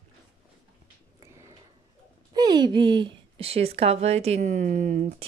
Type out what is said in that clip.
Baby, she's covered in